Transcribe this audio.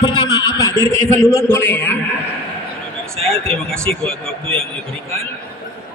Pertama apa? Dari Kak Evan duluan boleh ya. Kalau dari saya, terima kasih buat waktu yang diberikan.